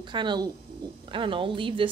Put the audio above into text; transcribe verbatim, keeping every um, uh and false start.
Kind of, I don't know, leave this.